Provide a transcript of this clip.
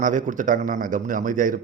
கொடுத்துட்டாங்கன்னா நான் கம்முனு அமைதியாக இருப்பேன்.